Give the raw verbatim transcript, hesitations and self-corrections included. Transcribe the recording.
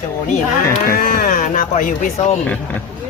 โจนี่นะ หน้าปล่อยหิวพี่ส้ม